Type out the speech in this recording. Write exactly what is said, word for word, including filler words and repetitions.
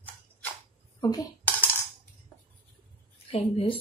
Okay, like this.